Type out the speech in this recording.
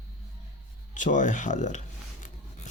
6000।